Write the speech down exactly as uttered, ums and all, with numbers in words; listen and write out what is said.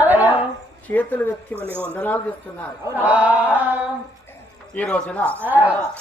చేతులు వెత్తి మళ్ళీ వందనాలు చేస్తున్నారు. ఈ రోజున.